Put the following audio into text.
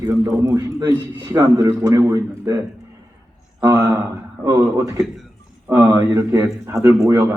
지금 너무 힘든 시간들을 보내고 있는데 어떻게 이렇게 다들 모여가.